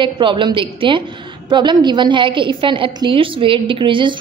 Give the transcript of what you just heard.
एक प्रॉब्लम देखते हैं। प्रॉब्लम गिवन है कि if an athlete's weight decreases।